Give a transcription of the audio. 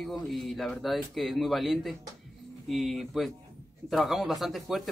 Y la verdad es que es muy valiente y pues trabajamos bastante fuerte.